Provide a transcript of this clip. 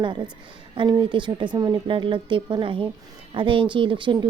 आणि मी ते छोटंसं मनी प्लांटला ते पण आहे. आता यांची इलेक्शन.